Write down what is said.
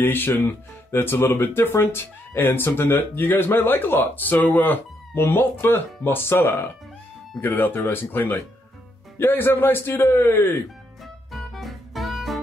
That's a little bit different and something that you guys might like a lot. So, Montmartre Marsala. Get it out there nice and cleanly. You guys have a nice day.